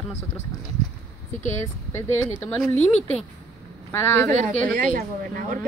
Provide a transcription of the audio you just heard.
Nosotros también. Así que pues deben de tomar un límite para ver qué es lo que Al gobernador.